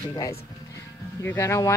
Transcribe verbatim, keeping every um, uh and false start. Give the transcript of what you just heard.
You guys, you're gonna want